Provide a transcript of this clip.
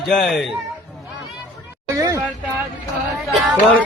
जय।